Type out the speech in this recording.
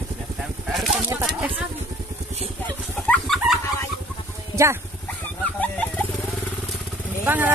Ya. Van a